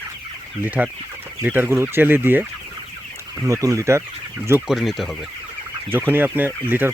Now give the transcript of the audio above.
লিটারগুলো চেলে দিয়ে নতুন লিটার যোগ করে নিতে হবে। যখনই আপনি লিটার